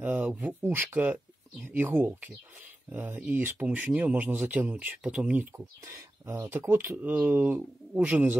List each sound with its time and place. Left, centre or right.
0.0 s speech: centre
5.9 s speech: right; by 8.4 s centre